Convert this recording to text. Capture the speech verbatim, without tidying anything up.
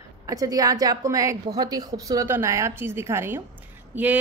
अच्छा जी, आज आपको मैं एक बहुत ही खूबसूरत और नायाब चीज़ दिखा रही हूँ। ये।